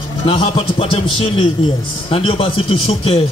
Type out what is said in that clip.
Na hapa tupate mshindi. Yes. Na ndio basi tushuke.